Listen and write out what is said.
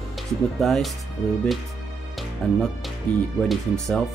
hypnotized a little bit and not be ready himself.